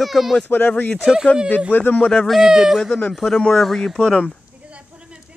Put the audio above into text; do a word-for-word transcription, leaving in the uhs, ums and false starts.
Took 'em with whatever you took 'em, did with 'em whatever you did with 'em, and put 'em wherever you put 'em. Because I put them in.